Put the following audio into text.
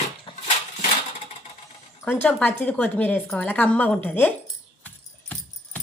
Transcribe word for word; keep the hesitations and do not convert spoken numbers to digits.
కొంచెం పచ్చిది కొత్తిమీర వేసుకోవాలి, కమ్మగా ఉంటుంది.